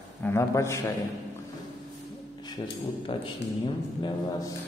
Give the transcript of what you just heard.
Она большая. Сейчас уточним для вас.